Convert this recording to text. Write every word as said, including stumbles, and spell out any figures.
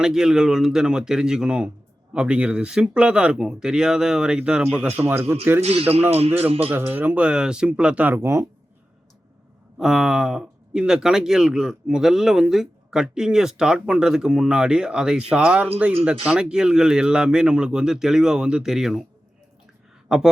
கணக்கியல்கள் வந்து நம்ம தெரிஞ்சுக்கணும் அப்படிங்கிறது சிம்பிளாக தான் இருக்கும். தெரியாத வரைக்கும் தான் ரொம்ப கஷ்டமாக இருக்கும். தெரிஞ்சுக்கிட்டோம்னா வந்து ரொம்ப கஷ ரொம்ப சிம்பிளாக தான் இருக்கும். இந்த கணக்கியல்கள் முதல்ல வந்து கட்டிங்கை ஸ்டார்ட் பண்ணுறதுக்கு முன்னாடி அதை சார்ந்த இந்த கணக்கியல்கள் எல்லாமே நம்மளுக்கு வந்து தெளிவாக வந்து தெரியணும். அப்போ.